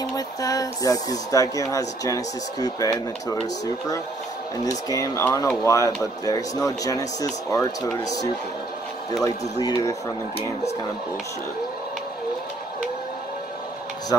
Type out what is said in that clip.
With us. Yeah, because that game has Genesis Coupe and the Toyota Supra. And this game, I don't know why, but there's no Genesis or Toyota Supra. They like deleted it from the game. It's kind of bullshit. Because I